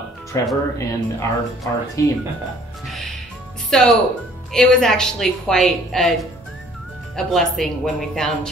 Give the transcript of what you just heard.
Trevor and our team. So it was actually quite a blessing when we found